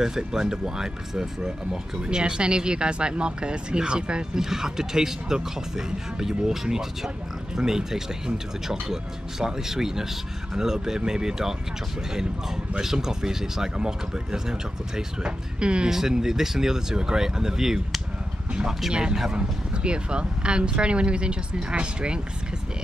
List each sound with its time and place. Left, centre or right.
0.0 s speech: centre
4.4 s speech: centre
12.7 s speech: centre
15.9 s speech: centre